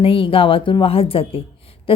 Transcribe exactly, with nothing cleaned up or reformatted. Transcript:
नई गावातून वाहत जाते.